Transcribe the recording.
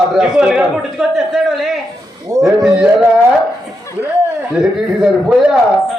పుట్టించుకొచ్చేస్తాడు. ఏంటి ఇయ్యనా? ఏంటి ఇది సరిపోయా?